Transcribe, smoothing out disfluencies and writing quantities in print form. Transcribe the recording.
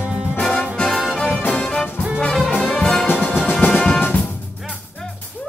(no speech)